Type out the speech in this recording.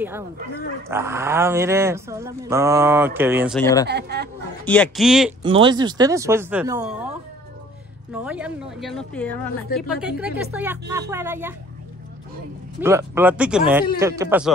Ah, mire. No, qué bien, señora. ¿Y aquí no es de ustedes o es de usted? No, no, ya no, ya nos pidieron aquí. ¿Por qué cree que estoy acá afuera ya? Platíqueme, ¿qué pasó?